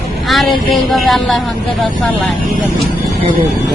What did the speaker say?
আর এই যে এইভাবে আল্লাহ যেভাবে চালায় এইভাবে।